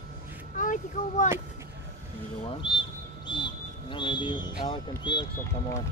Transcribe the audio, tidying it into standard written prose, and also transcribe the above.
I want to go once. You go once? Yeah. Yeah, maybe Alec and Felix will come watch.